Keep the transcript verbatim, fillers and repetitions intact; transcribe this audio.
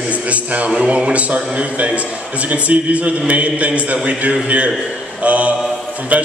This town. We want, want to start new things. As you can see, these are the main things that we do here. Uh, from